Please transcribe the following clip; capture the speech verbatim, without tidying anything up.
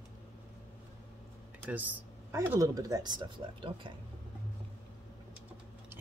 Because I have a little bit of that stuff left. Okay.